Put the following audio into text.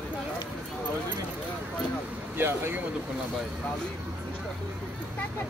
Ia, hai că mă duc până la baie.